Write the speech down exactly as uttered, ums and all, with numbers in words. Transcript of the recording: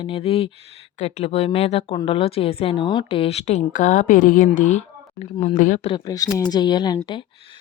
అనేది కట్టెల పొయ్యి మీద కుండలో చేశాను. టేస్ట్ ఇంకా పెరిగింది. ముందుగా ప్రిపరేషన్ ఏం చెయ్యాలంటే.